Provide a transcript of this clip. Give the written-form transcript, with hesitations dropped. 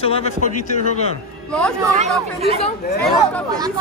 Celular vai ficar o dia inteiro jogando. Lógico, eu vou ficar felizão. Eu vou ficar feliz.